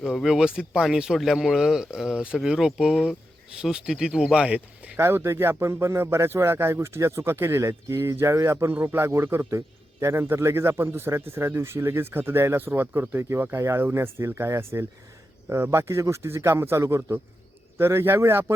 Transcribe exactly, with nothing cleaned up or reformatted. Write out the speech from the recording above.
व्यवस्थित पाणी सोडल्यामुळं अ, सगळी रोपं सुस्थितीत उभा आहेत. काय होतं की आपण पण बऱ्याच वेळा काही गोष्टी ज्या चुका केलेल्या आहेत की ज्यावेळी आपण रोप लागवड करतोय त्यानंतर लगेच आपण दुसऱ्या तिसऱ्या दिवशी लगेच खतं द्यायला सुरुवात करतोय किंवा काही आळवणी असतील, काय असेल, अ, बाकीच्या गोष्टीची कामं चालू करतो. तर ह्यावेळी आपण.